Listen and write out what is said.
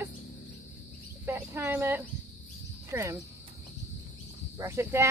Back comb it, trim. Brush it down.